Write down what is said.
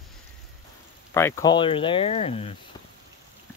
Probably call her there and